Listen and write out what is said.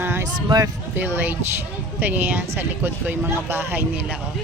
Smurf Village. Ito niyo yan, sa likod ko yung mga bahay nila. Oh.